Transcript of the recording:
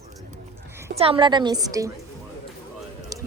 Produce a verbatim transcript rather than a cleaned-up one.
চামড়াটা মিষ্টি।